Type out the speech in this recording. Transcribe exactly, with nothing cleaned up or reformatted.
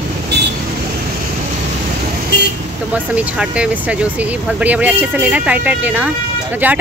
तो मौसमी छाटते हुए मिस्टर जोशी जी, बहुत बढ़िया बढ़िया, अच्छे से लेना, टाइट टाइट लेना तो।